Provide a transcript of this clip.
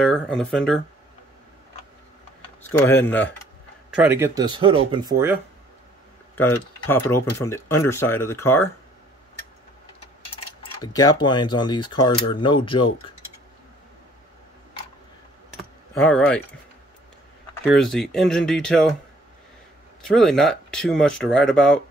There on the fender. Let's go ahead and try to get this hood open for you. Got to pop it open from the underside of the car. The gap lines on these cars are no joke. All right, here's the engine detail. It's really not too much to write about.